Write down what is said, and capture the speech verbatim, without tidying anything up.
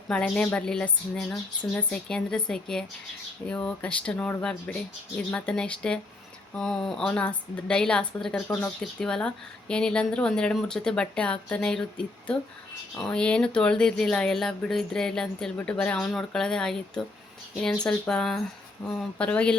ಮಳೆನೇ ಬರಲಿಲ್ಲ. ಸುಮ್ಮನೆನೋ ಸುಮ್ಮನೆ ಸೆಕೆ ಅಂದರೆ ಸೆಕೆ. ಅಯ್ಯೋ ಕಷ್ಟ, ನೋಡಬಾರ್ದು ಬಿಡಿ ಇದು. ಮತ್ತು ನೆಕ್ಸ್ಟ್ ಡೇ ಅವನ ಆಸ್ ಡೈಲಿ ಆಸ್ಪತ್ರೆಗೆ ಕರ್ಕೊಂಡು ಹೋಗ್ತಿರ್ತೀವಲ್ಲ, ಏನಿಲ್ಲ ಅಂದರೂ ಒಂದೆರಡು ಮೂರು ಜೊತೆ ಬಟ್ಟೆ ಹಾಕ್ತಾನೆ ಇರುತ್ತಿತ್ತು. ಏನು ತೊಳೆದಿರ್ಲಿಲ್ಲ, ಎಲ್ಲ ಬಿಡು ಇದ್ದರೆ ಇಲ್ಲ ಅಂತೇಳ್ಬಿಟ್ಟು ಬರೀ ಅವ್ನು ನೋಡ್ಕೊಳ್ಳೋದೇ ಆಗಿತ್ತು. ಇನ್ನೇನು ಸ್ವಲ್ಪ ಪರವಾಗಿಲ್ಲ.